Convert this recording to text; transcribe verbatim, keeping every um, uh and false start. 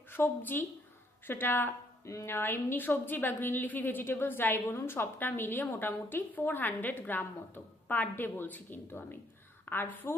সবজি, সেটা এমনি সবজি বা green leafy vegetables যাই বলুন, সবটা মিলিয়ে মোটামুটি ফোর হান্ড্রেড গ্রাম মতো পার ডে বলছি কিন্তু আমি। আর ফ্রুট।